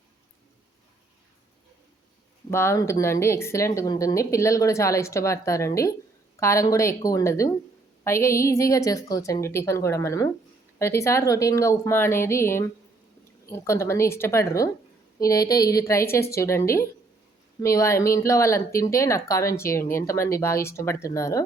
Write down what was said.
బాగుంటుందండి, ఎక్సలెంట్గా ఉంటుంది. పిల్లలు కూడా చాలా ఇష్టపడతారండి. కారం కూడా ఎక్కువ ఉండదు, పైగా ఈజీగా చేసుకోవచ్చండి టిఫిన్ కూడా. మనము ప్రతిసారి రొటీన్గా ఉప్మా అనేది కొంతమంది ఇష్టపడరు. ఇది ట్రై చేసి చూడండి. మీ ఇంట్లో వాళ్ళని తింటే నాకు కామెంట్ చేయండి ఎంతమంది బాగా ఇష్టపడుతున్నారో.